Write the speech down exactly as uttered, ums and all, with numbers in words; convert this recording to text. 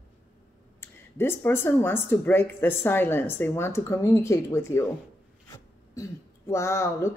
This person wants to break the silence. They want to communicate with you. Wow, look.